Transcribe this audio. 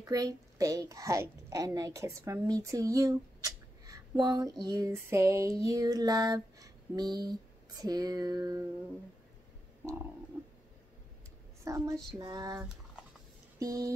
Great big hug and a kiss from me to you. Won't you say you love me too? Oh, so much love. The